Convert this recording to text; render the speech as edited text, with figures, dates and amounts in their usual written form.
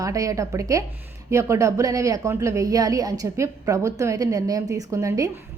అయ్యేటప్పటికే ఈ యొక్క డబ్బులు అనేవి అకౌంట్లో వెయ్యాలి అని చెప్పి ప్రభుత్వం అయితే నిర్ణయం తీసుకుందండి.